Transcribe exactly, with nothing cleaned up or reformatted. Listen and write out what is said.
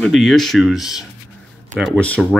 One of the issues that was surrounding